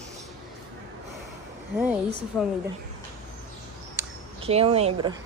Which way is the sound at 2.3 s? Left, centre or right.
Centre.